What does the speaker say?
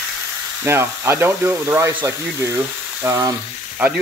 Now, I don't do it with rice like you do. I do.